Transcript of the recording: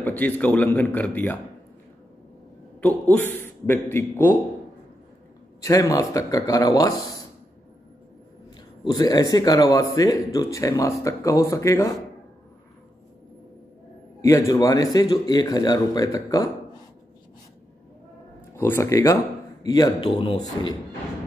25 का उल्लंघन कर दिया तो उस व्यक्ति को 6 मास तक का कारावास, उसे ऐसे कारावास से जो 6 मास तक का हो सकेगा या जुर्माने से जो 1000 रुपए तक का हो सकेगा या दोनों से।